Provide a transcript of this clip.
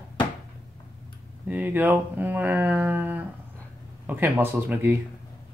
There you go. Okay, Muscles McGee.